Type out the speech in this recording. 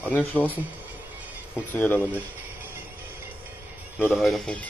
Angeschlossen, funktioniert aber nicht. Nur der eine funktioniert.